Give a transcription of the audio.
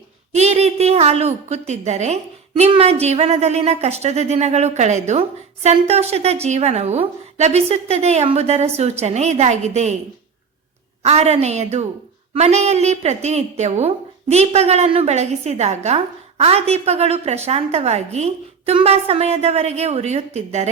ಈ ರೀತಿ ಹಾಲು ಉಕ್ಕುತ್ತಿದ್ದರೆ ನಿಮ್ಮ ಜೀವನದಲ್ಲಿನ ಕಷ್ಟದ ದಿನಗಳು ಕಳೆದು ಸಂತೋಷದ ಜೀವನವು ಲಭಿಸುತ್ತದೆ ಎಂಬುದರ ಸೂಚನೆ ಇದಾಗಿದೆ. ಆರನೆಯದು, ಮನೆಯಲ್ಲಿ ಪ್ರತಿನಿತ್ಯವೂ ದೀಪಗಳನ್ನು ಬೆಳಗಿಸಿದಾಗ ಆ ದೀಪಗಳು ಪ್ರಶಾಂತವಾಗಿ ತುಂಬಾ ಸಮಯದವರೆಗೆ ಉರಿಯುತ್ತಿದ್ದರೆ.